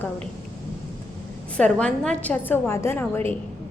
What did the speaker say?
गावडे. सर्वांनाच ज्याचं वादन आवडे.